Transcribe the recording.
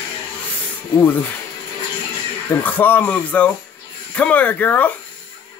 Ooh, them claw moves though. Come on here, girl.